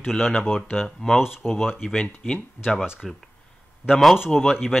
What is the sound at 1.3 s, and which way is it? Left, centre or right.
Speech, centre.